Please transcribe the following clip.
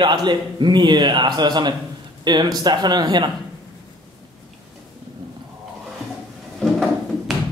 Allir mjög afstöðusamir um starfsmennina hérna.